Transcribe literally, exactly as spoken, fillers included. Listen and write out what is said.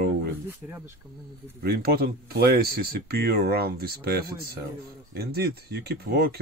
Здесь рядышком, но не The important places appear around this path itself. Indeed, you keep walking.